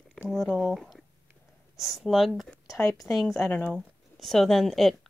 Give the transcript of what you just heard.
Little slug type things. I don't know. So then it